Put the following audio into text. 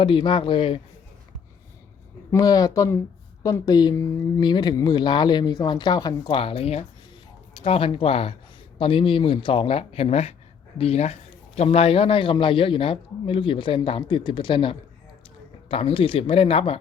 ดีมากเลย เมื่อต้นปีมีไม่ถึงหมื่นล้านเลยมีประมาณ9,000กว่าอะไรเงี้ย9,000กว่า ตอนนี้มี12,000แล้วเห็นไหมดีนะกำไรก็น่ากำไรเยอะอยู่นะ ไม่รู้กี่เปอร์เซ็นต์30-10%อ่ะ3ถึง40ไม่ได้นับอ่ะ